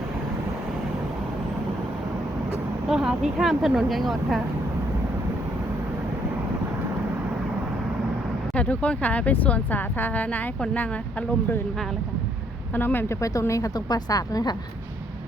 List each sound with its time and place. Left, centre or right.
2.9 s speech: centre
8.5 s speech: centre
12.7 s speech: left
13.5 s a woman's voice: left